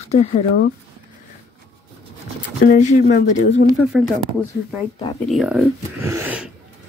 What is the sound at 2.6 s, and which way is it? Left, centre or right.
Speech, left.